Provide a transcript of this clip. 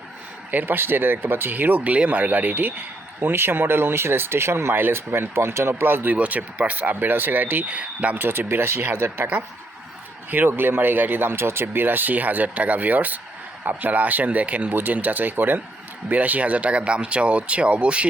এর পাশে যেটা দেখতে পাচ্ছি হিরো গ্লেমার গাড়িটি, 19-এ মডেল, 19-এর রেজিস্ট্রেশন, মাইলেজ পাবেন 55 প্লাস, 2 বছর পেপার্স আপডেট আছে গাড়িটি। দাম হচ্ছে 82,000 টাকা। হিরো গ্লেমার এই গাড়িটির দাম হচ্ছে 82,000 টাকা। ভিউয়ার্স, আপনারা আসেন, দেখেন, বুঝেন, যাচাই করেন। 82,000 টাকা দাম চাওয়া হচ্ছে অবশ্যই।